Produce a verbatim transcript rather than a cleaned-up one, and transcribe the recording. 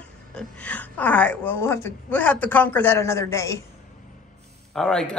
All right, well, we'll have to we'll have to conquer that another day. All right, guys.